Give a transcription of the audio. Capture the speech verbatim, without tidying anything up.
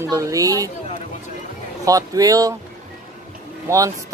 Beli Hot Wheel Monster.